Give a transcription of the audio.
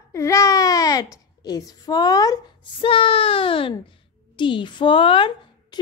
rat. S for sun. T for